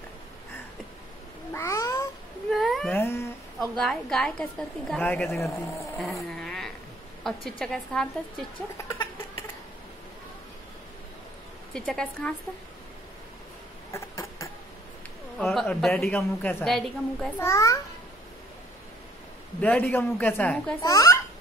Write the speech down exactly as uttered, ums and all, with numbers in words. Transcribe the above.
और गाय गाय कैसे करती? गाय गाय कैसे करती? और चिच्चा कैसे खाता? चिच्चा चिच्चा कैसे खांसता? और, और डैडी का मुंह कैसा है? डैडी का मुंह कैसा है? डैडी का मुंह कैसा है? मुंह कैसा है?